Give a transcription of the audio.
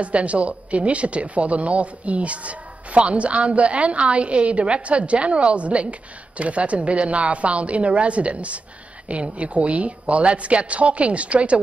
Presidential Initiative for the Northeast Funds and the NIA Director General's link to the 13 billion naira found in a residence in Ikoyi. Well, let's get talking straight away.